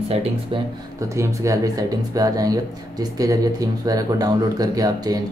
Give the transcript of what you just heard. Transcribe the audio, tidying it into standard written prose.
Settings पे, तो themes gallery settings पे आ जाएंगे, जिसके ज़रिए थीम्स वगैरह को डाउनलोड करके आप चेंज।